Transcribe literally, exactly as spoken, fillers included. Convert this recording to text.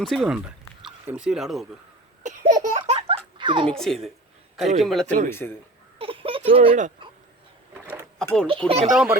M C ഉണ്ട്. M C അവിടെ നോക്ക്. ഇത് മിക്സ് ചെയ്ത് കരിക്കും വെള്ളത്തിൽ മിക്സ് ചെയ്ത്. അപ്പോൾ കുടിക്കേണ്ടവൻ.